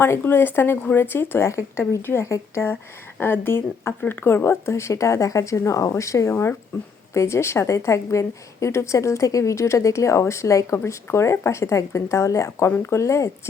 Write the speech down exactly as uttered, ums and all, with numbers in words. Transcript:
অনেকগুলো স্থানে ঘুরেছি, তো এক একটা ভিডিও এক একটা দিন আপলোড করব, তো সেটা দেখার জন্য অবশ্যই আমার পেজের সাথেই থাকবেন। ইউটিউব চ্যানেল থেকে ভিডিওটা দেখলে অবশ্যই লাইক কমেন্ট করে পাশে থাকবেন, তাহলে কমেন্ট করলে।